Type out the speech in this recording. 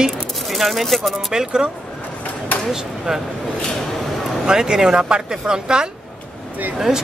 Y finalmente con un velcro, ¿ves? ¿Vale? Tiene una parte frontal, ¿ves?